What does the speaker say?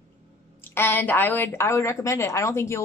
And I would recommend it. I don't think you'll